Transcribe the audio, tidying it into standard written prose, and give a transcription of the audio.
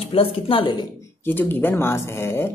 Plus कितना ले लें, ये जो गिवन मास है।